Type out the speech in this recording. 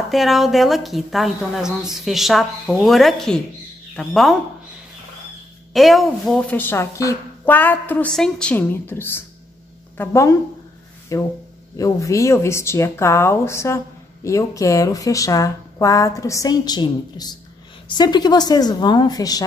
Lateral dela aqui, tá? Então, nós vamos fechar por aqui, tá bom? Eu vou fechar aqui 4 centímetros, tá bom? Eu vesti a calça e eu quero fechar 4 centímetros. Sempre que vocês vão fechar